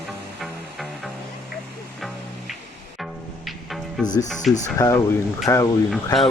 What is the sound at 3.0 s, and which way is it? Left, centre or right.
Music, centre.